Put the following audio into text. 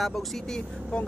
Davao City.